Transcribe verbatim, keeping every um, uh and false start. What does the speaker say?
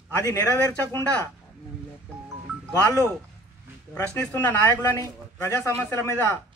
అది నెరవేర్చకుండా వాళ్ళు ప్రశ్నిస్తున్న నాయకులని ప్రజా సమస్యల మీద.